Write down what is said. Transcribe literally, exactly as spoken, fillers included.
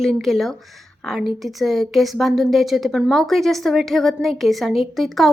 Clean केलं आणि तिचे केस बांधून द्यायचे होते, पण माऊ काही जास्त वेळ ठेवत नाही केस आणि एक तर इतका.